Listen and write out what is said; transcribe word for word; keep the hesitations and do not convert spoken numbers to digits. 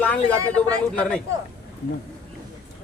आणले जात नाही तोपर्यंत आम्ही उठणार नाही.